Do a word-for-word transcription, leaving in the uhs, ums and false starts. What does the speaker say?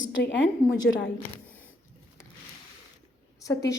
And Mujarai. Satish.